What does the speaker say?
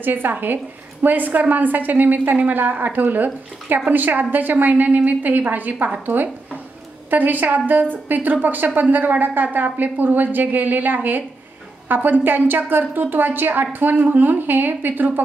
गरजेचं आहे. वयस्कर माणसाच्या निमित्ताने मला आठवलं की आपण श्राद्धाच्या महिन्यानिमित्त ही भाजी पाहतोय. तर हे श्राद्ध पितृपक्ष पंधरवाडा का आता आपले पूर्वज जे गेलेले आहेत, आपण त्यांच्या कर्तृत्वाची आठवण म्हणून हे पितृपक्ष.